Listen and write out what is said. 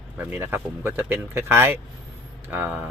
แบบนี้นะครับผมก็จะเป็นคล้ายๆ